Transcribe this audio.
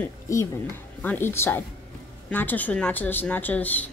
Even on each side. Not just, not just, not just.